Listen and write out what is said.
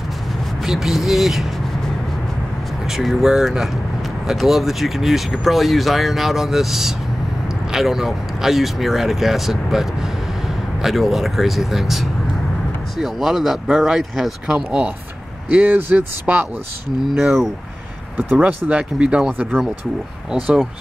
PPE. Make sure you're wearing a glove that you can use. You could probably use iron out on this. I don't know. I use muriatic acid, but I do a lot of crazy things. See, a lot of that barite has come off. Is it spotless? No. But the rest of that can be done with a Dremel tool. Also,